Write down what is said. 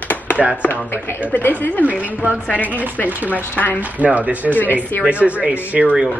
That sounds like a good time. But this is a moving vlog, so I don't need to spend too much time. No, this is a cereal review.